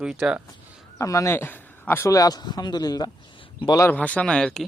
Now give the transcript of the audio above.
দুইটা, মানে আসলে আলহামদুলিল্লাহ বলার ভাষা নাই আর কি।